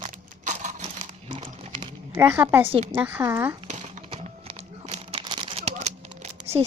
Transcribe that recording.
ราคา 80 นะคะ